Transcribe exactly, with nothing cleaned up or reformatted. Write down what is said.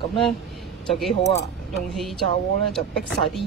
咁呢就幾好啊！用氣炸鍋呢就逼晒啲。